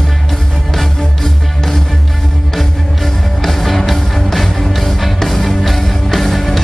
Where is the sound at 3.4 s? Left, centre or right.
Centre.